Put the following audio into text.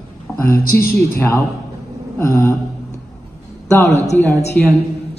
继续调，到了第二天。